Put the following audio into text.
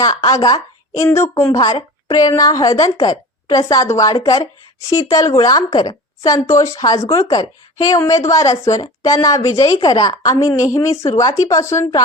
आगा, इंदू कुंभार, प्रेरणा हळदणकर, प्रसाद वाडकर, शीतल गुळामकर, संतोष हाजगुळकर हे उमेदवार असून त्यांना विजयी करा. आम्ही नेहमी सुरुवातीपासून.